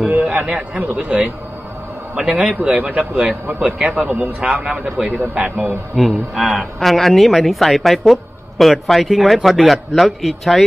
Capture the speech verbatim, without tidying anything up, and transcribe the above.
คืออันเนี้ยให้มันสุกเฉยๆมันยังไม่เปื่อยมันจะเปื่อยมันเปิดแก๊สตอนหกโมงเช้านะมันจะเปื่อยที่ตอนแปดโมง อืม อ่า อ่างอันนี้หมายถึงใส่ไปปุ๊บเปิดไฟทิ้งไว้พอเดือดแล้วอีกใช้